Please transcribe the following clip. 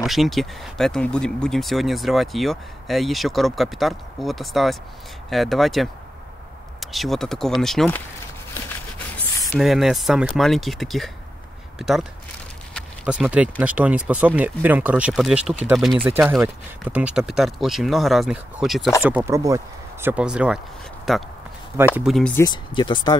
Машинки, поэтому будем сегодня взрывать ее. Еще коробка петард вот осталась. Давайте с чего-то такого начнем. Наверное, с самых маленьких таких петард. Посмотреть, на что они способны. Берем, короче, по две штуки, дабы не затягивать, потому что петард очень много разных. Хочется все попробовать, все повзрывать. Так, давайте будем здесь где-то ставить.